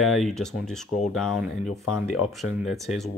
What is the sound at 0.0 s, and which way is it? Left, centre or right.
Speech, centre.